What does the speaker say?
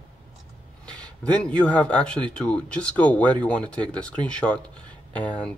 Then you have actually to just go where you want to take the screenshot and